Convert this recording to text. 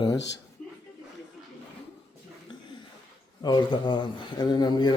Oradan en önemli yere.